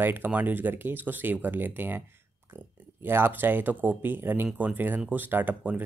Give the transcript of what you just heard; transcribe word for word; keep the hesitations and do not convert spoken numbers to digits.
Right command use करके इसको save कर लेते हैं, या आप चाहे तो copy running configuration को स्टार्टअप कॉन्फ़िगरेशन।